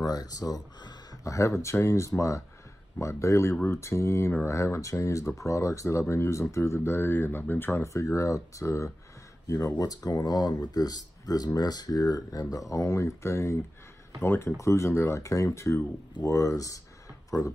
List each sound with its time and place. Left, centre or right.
0.0 s speech: left
7.8 s speech: left